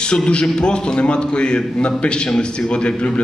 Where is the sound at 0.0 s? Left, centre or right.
Left.